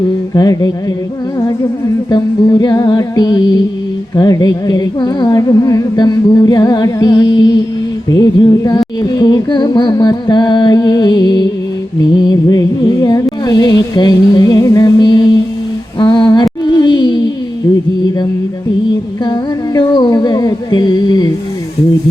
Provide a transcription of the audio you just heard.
കടയ്ക്കൽ വാഴും തമ്പുരാട്ടി, കടയ്ക്കൽ വാഴും തമ്പുരാട്ടി, പെരുതാർക്കുക മമതായേ, നേർവഴിയവേ കനിയണമേ. ആരീ ദുരിതം തീർക്കാൻ ലോകത്തിൽ.